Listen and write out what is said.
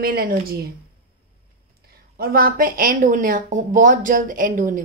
Energy है और वहां पे एंड होने, बहुत जल्द एंड होने।